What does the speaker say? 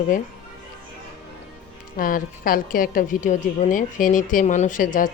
আর কালকে একটা ভিডিও দিব নে, ফেনীতে মানুষের।